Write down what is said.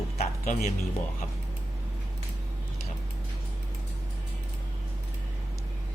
กตัดก็ยังมีบอกครับ ครับ